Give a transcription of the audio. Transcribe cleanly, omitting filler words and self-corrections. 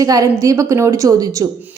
കാര്യം ദീപകിനോട് ചോദിച്ചു.